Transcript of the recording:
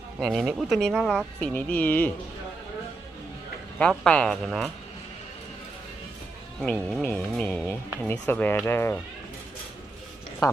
เนี่ยนี่นี่อุ้ยตัวนี้น่ารัก สีนี้ดี 98 เห็นไหมหมีหมีหมี อันนี้สเวเดอร์